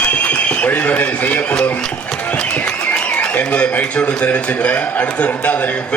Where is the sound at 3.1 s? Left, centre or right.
Left.